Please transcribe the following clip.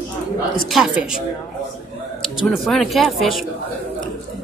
It's catfish. So when you're frying a catfish,